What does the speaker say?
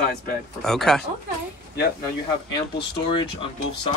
Size bed for comparison. Okay. Yep. Now you have ample storage on both sides.